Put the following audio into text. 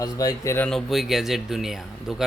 5/93 gadget দুনিয়া দোকান।